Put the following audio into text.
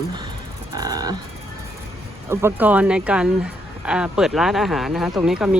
อุปกรณ์ในการเปิดร้านอาหารนะคะ ตรงนี้ก็มี